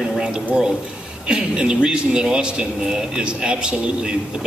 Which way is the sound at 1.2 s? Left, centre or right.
Centre.